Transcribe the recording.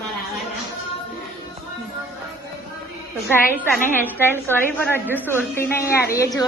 તો ગાઈસ, આને હેરસ્ટાઈલ કરી પણ હજુ સુરતી નહીં યાર. એ જો.